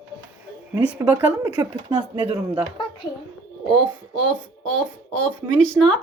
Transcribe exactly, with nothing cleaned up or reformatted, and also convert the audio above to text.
Miniş, bir bakalım mı köpük nasıl, ne durumda? Bakayım. Of of of of. Miniş ne